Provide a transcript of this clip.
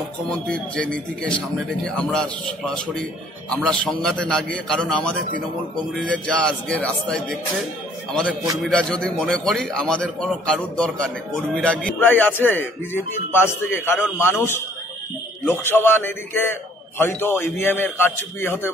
মুখ্যমন্ত্রীর যে নীতিকে সামনে রেখে আমরা সরাসরি সংঘাতে না গিয়ে, কারণ আমাদের তৃণমূল কংগ্রেসের যা আজকে রাস্তায় দেখছে, আমাদের কর্মীরা যদি মনে করি আমাদের কোনো কারুর দরকার নেই, কর্মীরা গিয়ে প্রায় আছে বিজেপির পাশ থেকে, কারণ মানুষ লোকসভা নিরিখে হয়তো ইভিএম এর কারচুপি হতে।